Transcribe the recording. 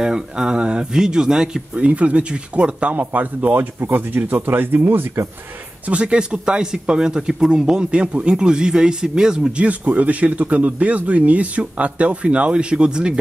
vídeos, né, que infelizmente tive que cortar uma parte do áudio por causa de direitos autorais de música. Se você quer escutar esse equipamento aqui por um bom tempo, inclusive é esse mesmo disco, eu deixei ele tocando desde o início até o final, ele chegou a desligar.